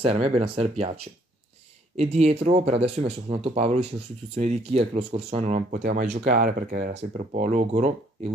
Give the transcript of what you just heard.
A me Bennacer piace. E dietro per adesso ho messo soltanto Pavlovic in sostituzione di Kier, che lo scorso anno non poteva mai giocare perché era sempre un po' logoro e